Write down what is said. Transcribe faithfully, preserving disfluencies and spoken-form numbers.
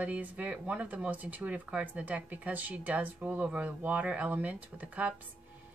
Very one of the most intuitive cards in the deck because she does rule over the water element with the cups.